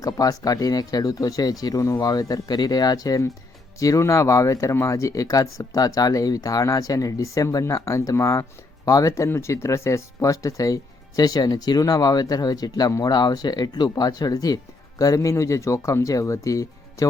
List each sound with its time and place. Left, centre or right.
0.0 s speech: left